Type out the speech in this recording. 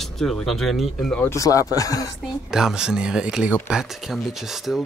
Tuurlijk, want we gaan niet in de auto slapen. Liefst niet. Dames en heren, ik lig op bed. Ik ga een beetje stil.